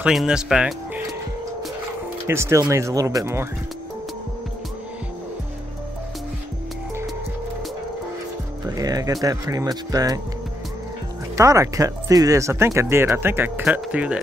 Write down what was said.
Clean this back. It still needs a little bit more. But yeah, I got that pretty much back. I thought I cut through this. I think I did. I think I cut through that.